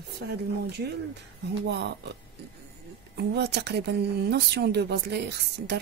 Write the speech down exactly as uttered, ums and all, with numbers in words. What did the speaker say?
في هذا ال module هو هو تقريبا notions de base اللي خص.